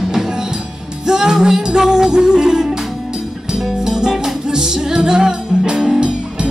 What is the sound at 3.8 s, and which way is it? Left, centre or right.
Music, centre.